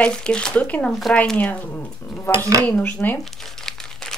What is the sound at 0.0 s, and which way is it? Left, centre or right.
Speech, centre.